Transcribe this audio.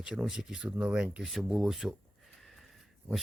Ось якісь тут новенькі, все було, все. Ось.